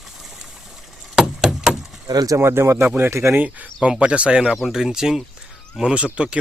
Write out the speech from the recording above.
बॅरलच्या माध्यमातून आपण या ठिकाणी पंपाच्या साहाय्यानं आपण ड्रिंचिंग म्हणू शकतो.